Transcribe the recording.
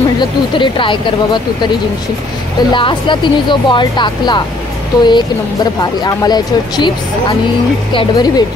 म्हटलं तू तरी ट्राय कर बाबा, तू तरी जिंकशील. तर लास्टला तिने जो बॉल टाकला तो एक नंबर भारी. आम्हाला याच्यावर चिप्स आणि कॅडबरी भेटली.